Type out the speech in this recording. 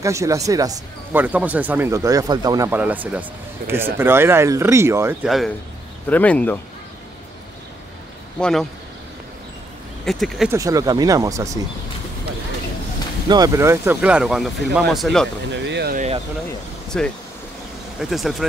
Calle Las Heras. Bueno, estamos en Sarmiento, todavía falta una para Las Heras. Pero era el río, tremendo. Bueno, esto ya lo caminamos así. No, pero esto, claro, cuando filmamos el otro. En el video de hace unos días. Sí. Este es el frente.